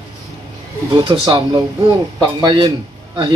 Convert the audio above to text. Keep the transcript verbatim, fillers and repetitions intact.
ดูทุสามเราบูตังมายิน.